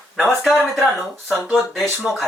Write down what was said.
नमस्कार मित्रांनो, संतोष देशमुख.